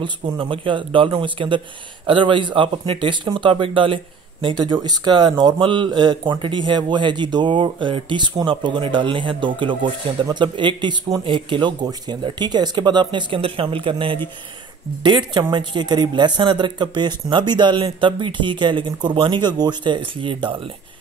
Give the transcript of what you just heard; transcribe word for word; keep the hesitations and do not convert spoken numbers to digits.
Spoon नमक डाल रहा हूँ इसके अंदर। अदरवाइज़ आप अपने टेस्ट के मुताबिक डालें, नहीं तो जो इसका नॉर्मल क्वांटिटी है वो है जी दो टीस्पून आप लोगों ने डालने हैं दो किलो गोश्त के अंदर, मतलब एक टीस्पून एक किलो गोश्त के अंदर, ठीक है। इसके बाद आपने इसके अंदर शामिल करना है जी डेढ़ चम्मच के करीब लहसुन अदरक का पेस्ट। ना भी डाल लें तब भी ठीक है, लेकिन कुर्बानी का गोश्त है इसलिए डाल लें।